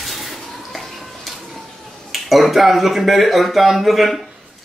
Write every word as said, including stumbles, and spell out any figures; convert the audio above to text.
All the time's looking, baby. All the time's looking.